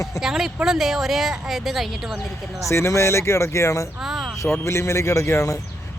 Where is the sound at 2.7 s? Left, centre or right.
Left.